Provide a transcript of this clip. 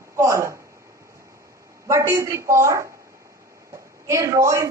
column. What is record? A row is